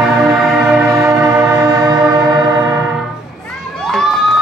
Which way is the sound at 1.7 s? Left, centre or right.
Right.